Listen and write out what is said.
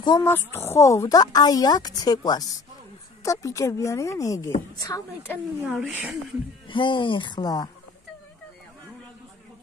გომას ვთხოვ და აი აქ ცეკვას. და ბიჭები არიან ეგე. 13-ნი არიან. ჰე, ეხლა.